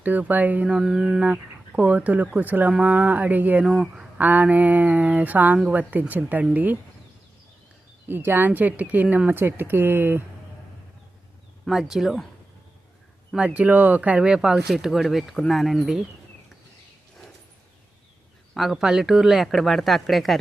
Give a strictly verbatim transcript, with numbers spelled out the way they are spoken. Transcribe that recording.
పైనున్న కోతులు కుశలమా అడిగెను అనే సాంగ్ వర్తించిందండి. ఈ జామ చెట్టుకి నిమ్మ చెట్టుకి మధ్యలో మధ్యలో కరివేపాకు చెట్టు కూడా పెట్టుకున్నానండి. మాకు పల్లెటూరులో ఎక్కడ పడితే అక్కడే కరివే.